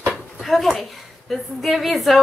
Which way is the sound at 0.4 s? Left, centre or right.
Centre.